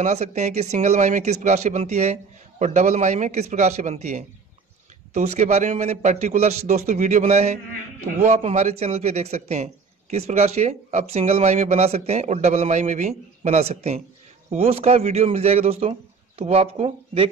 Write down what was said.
बना सकते हैं कि सिंगल माई में किस प्रकार से बनती है और डबल माई में किस प्रकार से बनती है। तो उसके बारे में मैंने पर्टिकुलर दोस्तों वीडियो बनाया है, तो वो आप हमारे चैनल पे देख सकते हैं किस प्रकार से आप सिंगल माई में बना सकते हैं और डबल माई में भी बना सकते हैं। वो उसका वीडियो मिल जाएगा दोस्तों, तो वो आपको देख।